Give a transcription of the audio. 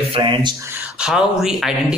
Friends, how we identify.